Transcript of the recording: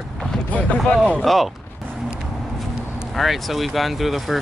What the fuck? Oh. All right, so we've gone through the first.